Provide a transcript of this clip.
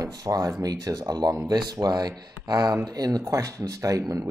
5 meters along this way, and in the question statement